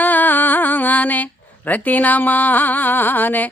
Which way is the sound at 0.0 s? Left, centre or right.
Left.